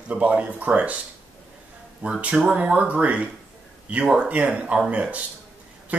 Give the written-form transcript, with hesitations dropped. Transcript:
The body of Christ. Where two or more agree, you are in our midst.